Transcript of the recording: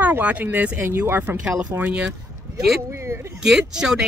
Are watching this and you are from California, get your